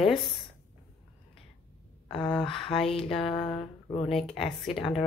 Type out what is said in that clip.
This hyaluronic acid under.